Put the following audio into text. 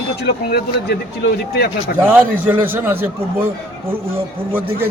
ছিল কংগ্রেস দলের যেদিক ছিল ওই দিকটাই আপনার থাকবে। যা রেজলিউশন আছে পূর্ব দিকে।